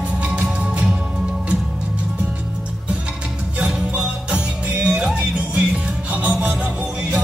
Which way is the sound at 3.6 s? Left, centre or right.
Centre.